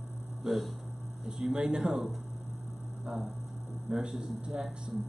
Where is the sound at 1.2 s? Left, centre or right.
Centre.